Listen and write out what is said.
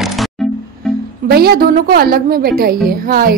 भैया दोनों को अलग में बैठाइए। हाँ।